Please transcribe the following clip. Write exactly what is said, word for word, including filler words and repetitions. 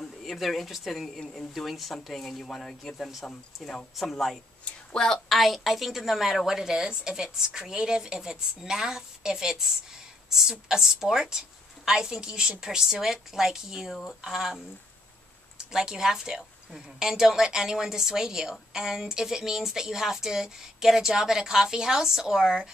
If they're interested in, in, in doing something and you want to give them some, you know, some light. Well, I, I think that no matter what it is, if it's creative, if it's math, if it's s- a sport, I think you should pursue it like you um, like you have to. And don't let anyone dissuade you. And if it means that you have to get a job at a coffee house or.